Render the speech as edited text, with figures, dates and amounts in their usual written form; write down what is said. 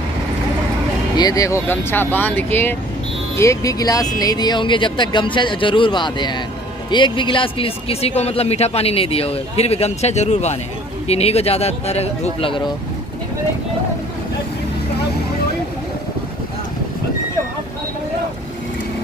ये देखो गमछा बांध के एक भी गिलास नहीं दिए होंगे जब तक गमछा जरूर बांधे हैं। एक भी गिलास किसी को मतलब मीठा पानी नहीं दिए हुए, फिर भी गमछा जरूर बांधे हैं। इन्हीं को ज़्यादातर धूप लग रहा हो।